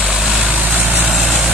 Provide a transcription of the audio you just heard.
(no speech)